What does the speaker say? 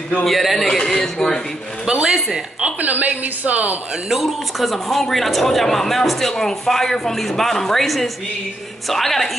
Yeah, that nigga is goofy. But listen, I'm finna make me some noodles because I'm hungry and I told y'all my mouth's still on fire from these bottom braces. So I gotta eat.